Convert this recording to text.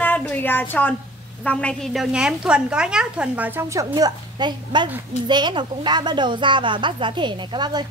Đùi gà tròn. Dòng này thì được nhà em thuần các bác nhá, thuần vào trong chậu nhựa. Đây, rễ nó cũng đã bắt đầu ra và bắt giá thể này các bác ơi.